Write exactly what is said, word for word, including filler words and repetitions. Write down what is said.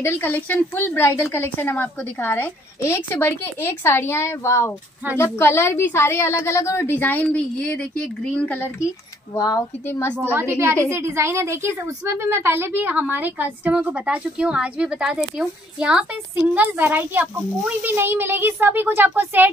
Bridal collection, full bridal collection हम आपको दिखा रहे हैं। एक से बढ़ के एक साड़ियां हैं। वाओ, मतलब कलर भी सारे अलग अलग और डिजाइन भी। ये देखिए ग्रीन कलर की, वाओ कितनी मस्त लग रही बहुत ही प्यारी है। सी डिजाइन है। देखिए उसमें भी मैं पहले भी हमारे कस्टमर को बता चुकी हूँ, आज भी बता देती हूँ, यहाँ पे सिंगल वैरायटी आपको कोई भी नहीं मिलेगी, सभी कुछ आपको सेट।